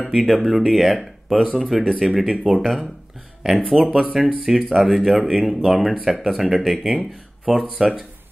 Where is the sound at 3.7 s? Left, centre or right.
Centre.